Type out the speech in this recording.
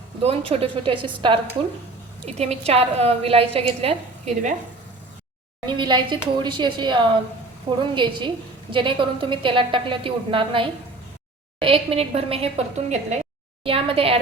दोन छोटे छोटे असे स्टार फूल. इथे मी 4 विलायच्या घेतल्या हिरव्या आणि विलायची थोडीशी अशी फोडून घ्यायची, जेणेकरून तुम्ही तेलात टाकल्या ती उडणार नाही. 1 मिनिटभर मी हे परतून घेतले. यामध्ये ॲड.